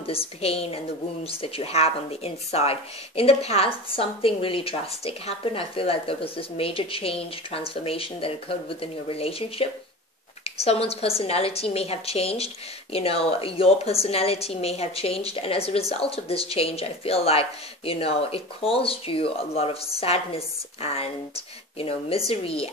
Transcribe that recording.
This pain and the wounds that you have on the inside. In the past, something really drastic happened. I feel like there was this major change, transformation that occurred within your relationship. Someone's personality may have changed, your personality may have changed. And as a result of this change, I feel like, it caused you a lot of sadness and misery.